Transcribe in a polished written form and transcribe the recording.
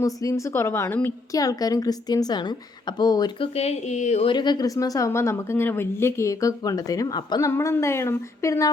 Muslims കുറവാണ്, മിക്ക ആൾക്കാരും ക്രിസ്ത്യൻസാണ്. അപ്പോൾ ഓർക്കൊക്കെ ക്രിസ്മസ് ആകുമ്പോൾ നമുക്കിങ്ങനെ വലിയ കേക്കൊക്കെ കൊണ്ടുത്തരും. അപ്പം നമ്മളെന്താ ചെയ്യണം, പെരുന്നാൾ.